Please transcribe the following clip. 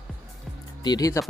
ติดที่ส